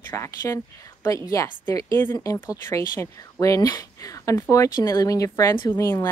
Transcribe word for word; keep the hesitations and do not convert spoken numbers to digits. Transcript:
Attraction. But yes, there is an infiltration when, unfortunately, when your friends who lean left.